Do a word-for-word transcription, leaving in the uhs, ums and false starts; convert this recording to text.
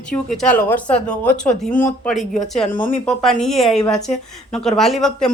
થયું કે ચાલો, વરસાદ ઓછો ધીમો જ પડી ગયો છે અને મમ્મી પપ્પાની એ આવ્યા છે, નકર વાલી વખતે.